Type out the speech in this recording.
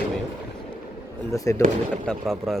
இந்த செட்டு வந்து கரெக்டாக ப்ராப்பராக.